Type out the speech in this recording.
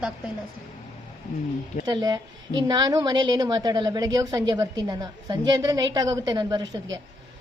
ಆಗ್ತಾ ಇಲ್ಲ ಸರ್. ಅಷ್ಟಲ್ಲೇ ಇನ್ನು ನಾನು ಮನೇಲಿ ಏನು ಮಾತಾಡಲ್ಲ. ಬೆಳಗ್ಗೆ ಹೋಗಿ ಸಂಜೆ ಬರ್ತೀನಿ ನಾನು. ಸಂಜೆ ಅಂದರೆ ನೈಟ್ ಆಗೋಗುತ್ತೆ ನಾನು ಬರೋಷ್ಟೊತ್ತಿಗೆ.